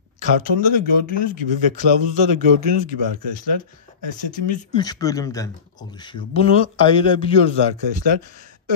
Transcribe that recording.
Kartonda da gördüğünüz gibi ve kılavuzda da gördüğünüz gibi arkadaşlar, setimiz 3 bölümden oluşuyor. Bunu ayırabiliyoruz arkadaşlar.